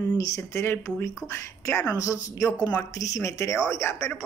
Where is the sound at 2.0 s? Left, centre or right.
Left.